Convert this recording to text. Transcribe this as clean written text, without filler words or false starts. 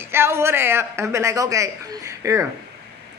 I would have. I'd be like, okay, here.